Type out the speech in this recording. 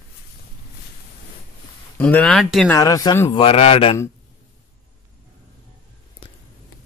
இந்த நாட்டின் அரசன் வராடன்.